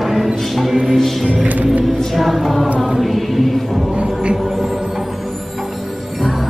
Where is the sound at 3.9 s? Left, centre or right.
Right.